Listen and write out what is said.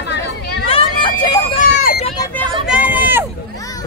¡Vamos, chicos! ¡Yo confío en ustedes!